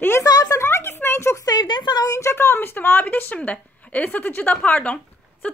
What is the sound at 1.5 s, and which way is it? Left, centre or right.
Speech, left.